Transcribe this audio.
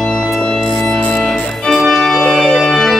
(no speech)